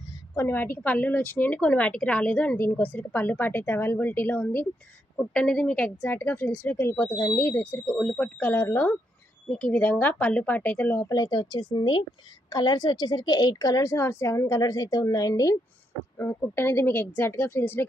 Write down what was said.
కొన్ని వాటికి పళ్ళులు వచ్చినాయండి, కొన్ని వాటికి రాలేదు. అండ్ దీనికి వచ్చేసరికి పళ్ళు పాట అయితే అవైలబిలిటీలో ఉంది. కుట్టు అనేది మీకు ఎగ్జాక్ట్గా ఫ్రిల్స్లోకి వెళ్ళిపోతుందండి. ఇది వచ్చేసరికి ఉల్లిపొట్టు కలర్లో మీకు ఈ విధంగా పళ్ళు పాట అయితే లోపలైతే వచ్చేసింది. కలర్స్ వచ్చేసరికి 8 colours are 7 colours అయితే ఉన్నాయండి. కుట్టు అనేది మీకు ఎగ్జాక్ట్గా ఫ్రిల్స్లోకి.